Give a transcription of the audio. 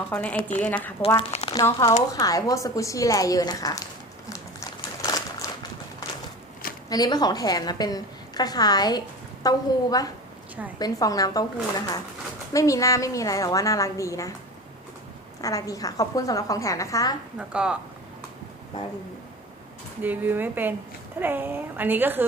เขาใน IG ด้วยนะคะ เพราะว่าน้องเขาขายพวก squishy rare เยอะนะคะ อันนี้เป็นของแถมนะ เป็นคล้ายๆ เต้าหู้ปะ ใช่ เป็นฟองน้ำเต้าหู้นะคะ ไม่มีหน้าไม่มีอะไรแต่ว่าน่ารักดีนะ น่ารักดีค่ะ ขอบคุณสำหรับของแถมนะคะ แล้วก็ บารี รีวิวไม่เป็นทะเลอันนี้ก็คือ